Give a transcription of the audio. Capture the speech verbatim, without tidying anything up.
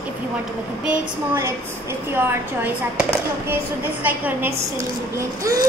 If you want to make it big, small, it's, it's your choice actually. Okay, so this is like a necessary ingredient.